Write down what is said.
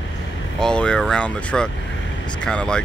All the way around the truck. It's kind of like